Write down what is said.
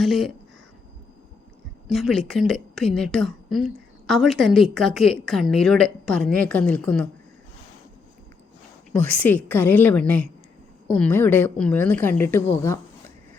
ഞാൻ വിളിക്കണ്ട് പിന്നെട്ടോ. അവൾ തന്റെ ഇക്കാക്കയെ കണ്ണീരോടെ പറഞ്ഞേക്കാൻ നിൽക്കുന്നു. മൊഹ്സി കരയല്ലേ പെണ്ണേ, ഉമ്മയുടെ ഉമ്മയൊന്ന് കണ്ടിട്ട് പോകാം.